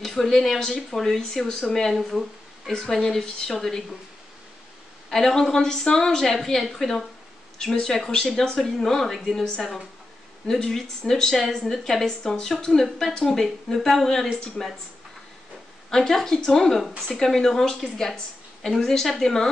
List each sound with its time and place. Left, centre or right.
0.0 s speech: centre
5.1 s speech: centre
15.9 s speech: centre